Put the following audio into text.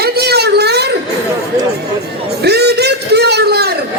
Ne diyorlar? Büyüdük diyorlar.